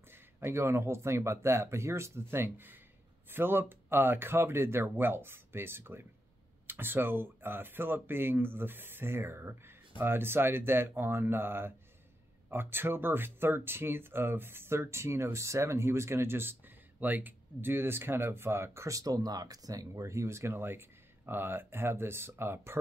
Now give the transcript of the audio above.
I can go on a whole thing about that. But here's the thing. Philip coveted their wealth, basically. So Philip, being the Fair, decided that on October 13th of 1307, he was going to just like do this kind of Kristallnacht thing where he was going to like have this